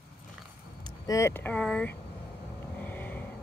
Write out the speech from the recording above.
that are